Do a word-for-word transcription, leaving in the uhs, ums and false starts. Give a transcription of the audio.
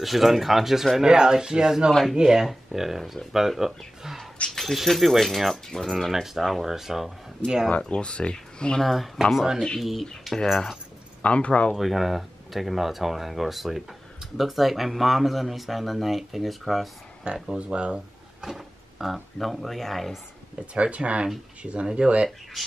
She's unconscious right now? Yeah, like she has no idea. Yeah, yeah, but uh, she should be waking up within the next hour or so. Yeah. But we'll see. I wanna I'm something to eat. Yeah. I'm probably gonna take a melatonin and go to sleep. Looks like my mom is gonna be spending the night. Fingers crossed that goes well. Uh, don't roll your eyes. It's her turn. She's gonna do it.